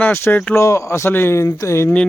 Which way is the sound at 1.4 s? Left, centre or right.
Left.